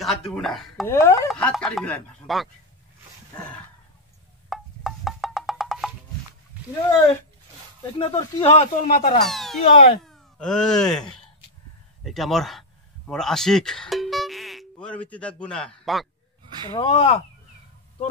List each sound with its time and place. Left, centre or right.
0.4 s speech: centre
4.5 s wood block: centre
8.0 s speech: centre
9.2 s a child's voice: centre
9.7 s speech: centre
10.0 s speech: centre
16.7 s speech: centre